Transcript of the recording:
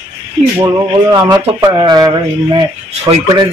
কি বলবো বলুন, আমরা তো মানে সই করে।